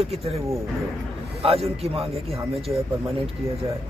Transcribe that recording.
की तरह वो हो गए। आज उनकी मांग है कि हमें जो है परमानेंट किया जाए।